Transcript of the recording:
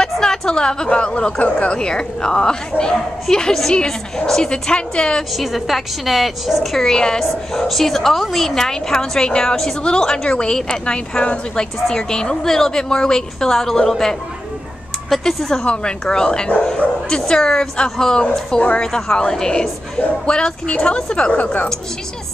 What's not to love about little Coco here? Aw. Yeah, she's attentive, she's affectionate, she's curious. She's only 9 pounds right now. She's a little underweight at 9 pounds. We'd like to see her gain a little bit more weight, fill out a little bit. But this is a home run girl and deserves a home for the holidays. What else can you tell us about Coco? She's just